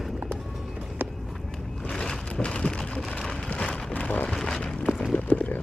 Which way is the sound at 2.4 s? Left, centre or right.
Left.